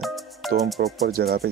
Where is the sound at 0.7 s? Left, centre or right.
Right.